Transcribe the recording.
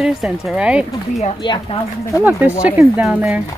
Center, right? It could be 1,000 Oh, look, there's chickens down there.